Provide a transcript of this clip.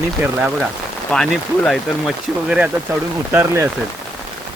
फिरलाय बघा, पाणी फुल आहे, तर मच्छी वगैरे आता चढून उतरले असेल.